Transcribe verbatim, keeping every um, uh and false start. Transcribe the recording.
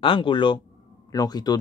Ángulo, longitud.